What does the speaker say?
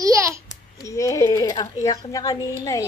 Yeah! Yeah! Ang iyak niya kanina eh.